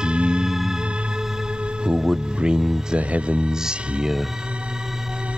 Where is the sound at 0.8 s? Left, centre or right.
Right.